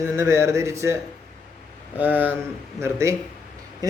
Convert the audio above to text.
നിന്ന് വേർതിരിച്ച് നിർത്തി. ഇനി.